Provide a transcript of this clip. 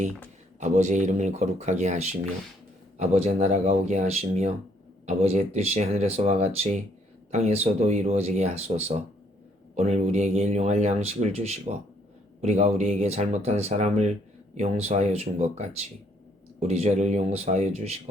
아버지의 이름을 거룩하게 하시며 아버지의 나라가 오게 하시며 아버지의 뜻이 하늘에서와 같이 땅에서도 이루어지게 하소서. 오늘 우리에게 일용할 양식을 주시고 우리가 우리에게 잘못한 사람을 용서하여 준 것 같이 우리 죄를 용서하여 주시고.